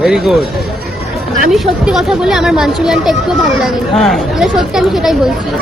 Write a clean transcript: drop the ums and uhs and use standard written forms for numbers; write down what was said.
Very good. আমি সত্যি কথা বলি, আমার মাঞ্চুরিয়ানটা একটু ভালো লাগে না। সত্যি আমি সেটাই বলছি।